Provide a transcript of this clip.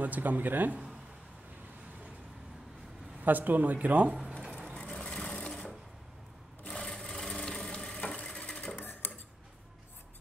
வச்சு காமிக்கிறேன். ஃபஸ்ட்டு ஒன்று வைக்கிறோம்.